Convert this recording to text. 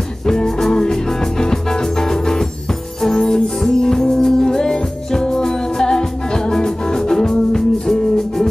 Yeah, I see a red door and I want it.